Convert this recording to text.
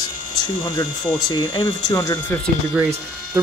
214, aiming for 215 degrees. The